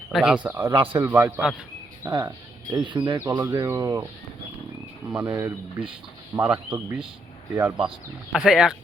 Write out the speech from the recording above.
নাকি? Russell viper. আচ্ছা। হ্যাঁ, এই শুনে কলেজে ও মানে বিষ, মারাত্মক বিষ, এ আর বাঁচবে না। আচ্ছা, এক।